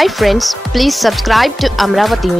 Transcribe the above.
Hi friends, please subscribe to Amravati.